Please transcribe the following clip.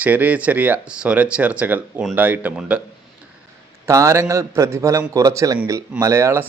ചെറിയ ചെറിയ സ്വരച്ചേർച്ചകൾ ഉണ്ടായിട്ടുമുണ്ട്. താരങ്ങൾ പ്രതിഫലം കുറച്ചില്ലെങ്കിൽ മലയാള.